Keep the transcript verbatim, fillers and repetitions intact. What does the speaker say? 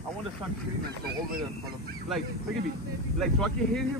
I want to start hitting him, so over there, Carlos. Like, look at me. Like, so I can hit him.